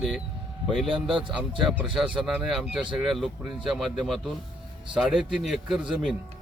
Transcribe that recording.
पहिल्यांदाच आमच्या प्रशासनाने आमच्या सगळ्या लोकप्रतिनिधींच्या माध्यमातून 3.5 एकर जमीन.